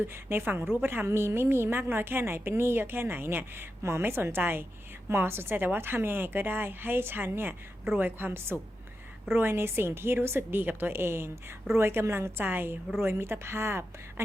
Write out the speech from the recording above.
ในฝั่งรูปธรรมมีไม่มีมากน้อยแค่ไหนเป็นหนี้เยอะแค่ไหนเนี่ยหมอไม่สนใจ หมอสนใจแต่ว่าทำยังไงก็ได้ให้ฉันเนี่ยรวยความสุข รวยในสิ่งที่รู้สึกดีกับตัวเอง รวยกำลังใจ รวยมิตรภาพ